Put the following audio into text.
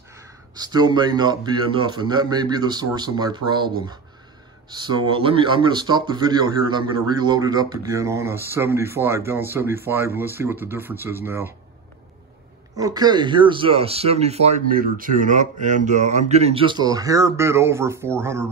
Still may not be enough, and that may be the source of my problem. So I'm going to stop the video here, and I'm going to reload it up again on a 75, down 75, and let's see what the difference is now. Okay, here's a 75 meter tune-up, and I'm getting just a hair bit over 400